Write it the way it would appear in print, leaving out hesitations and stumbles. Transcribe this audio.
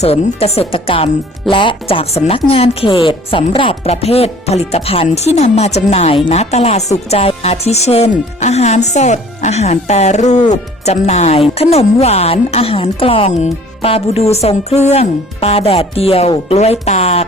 เสริมเกษตรกรรม และจากสำนักงานเขตสำหรับประเภทผลิตภัณฑ์ที่นำมาจำหน่ายณตลาดสุขใจอาทิเช่น อาหารสด อาหารแปรรูป จำหน่าย ขนมหวาน อาหารกล่อง ปลาบูดูทรงเครื่อง ปลาแดดเดียว กล้วยตาก